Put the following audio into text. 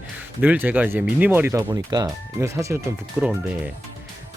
늘 제가 이제 미니멀이다 보니까 이건 사실은 좀 부끄러운데.